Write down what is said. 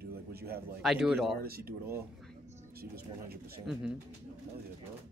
Do? Like, would you have like I do it all. Artists? You do it all. So you just 100%. Mm-hmm. Hell yeah, bro.